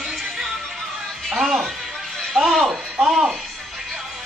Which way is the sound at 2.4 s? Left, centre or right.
Centre.